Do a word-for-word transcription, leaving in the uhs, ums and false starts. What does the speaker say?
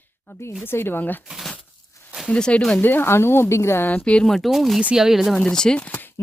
அப்படியே இந்த சைடு வாங்க. இந்த சைடு வந்து அனு அப்படிங்கிற பேர் மட்டும் ஈஸியாகவே எழுத வந்துருச்சு.